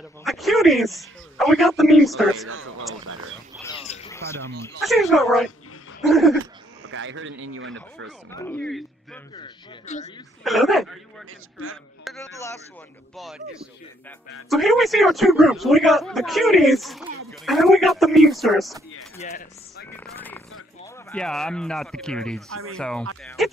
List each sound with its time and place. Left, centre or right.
0.2 s a man's voice: centre
2.4 s a man's voice: right
3.6 s bird: left
4.1 s speech: centre
4.6 s a man's voice: centre
6.4 s speech: right
8.3 s a man's voice: centre
9.3 s a man's voice: left
10.4 s a man's voice: centre
12.2 s speech: centre
13.1 s a man's voice: centre
19.1 s speech: left
20.2 s a man's voice: centre